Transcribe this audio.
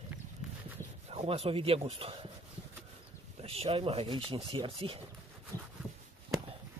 Acum s-o vede gustul. Așa, mă, aici inserții.